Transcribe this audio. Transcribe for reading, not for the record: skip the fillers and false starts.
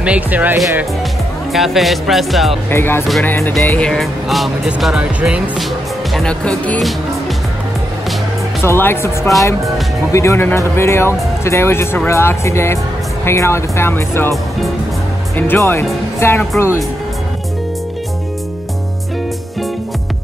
Makes it right here. Cafe Espresso. Hey guys, we're gonna end the day here. We just got our drinks and a cookie. So like, subscribe. We'll be doing another video. Today was just a relaxing day, hanging out with the family. So enjoy Santa Cruz.